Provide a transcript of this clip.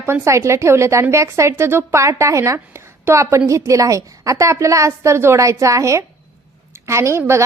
आपण साईडला ठेवलेत आणि बॅक साईडचा जो पार्ट आहे ना तो आपण घेतलेला आहे. आता आपल्याला अस्तर जोडायचा आहे आणि बघा.